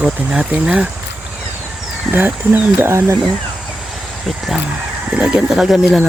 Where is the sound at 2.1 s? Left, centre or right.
Right.